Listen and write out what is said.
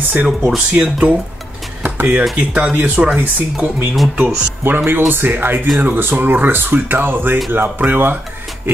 0%. Aquí está 10 horas y 5 minutos. Bueno amigos, ahí tienen lo que son los resultados de la prueba.